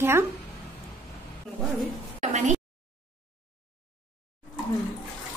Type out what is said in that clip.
घ्या. प्रमाणे.